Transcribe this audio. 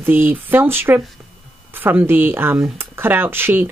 The film strip from the cutout sheet.